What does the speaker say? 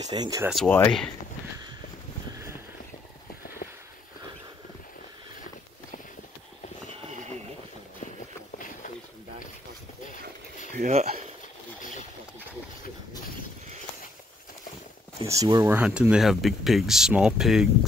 I think that's why. Yeah. You see where we're hunting, they have big pigs, small pigs.